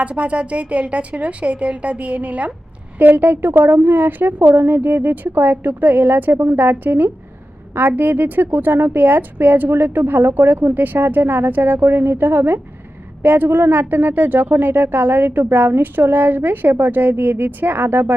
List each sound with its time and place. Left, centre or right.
0.0 s a woman's voice: right